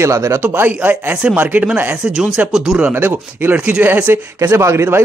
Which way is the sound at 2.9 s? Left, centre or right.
Right.